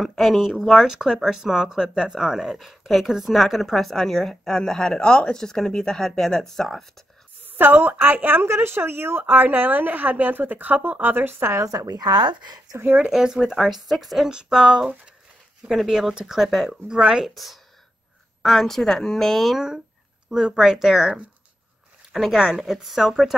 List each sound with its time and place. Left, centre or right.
0.0 s a woman's voice: centre
7.4 s a woman's voice: right
9.2 s a woman's voice: right
13.1 s speech: centre
13.5 s speech: centre
14.3 s speech: centre
16.8 s speech: centre
17.3 s a woman's voice: centre
19.5 s speech: centre
22.1 s speech: centre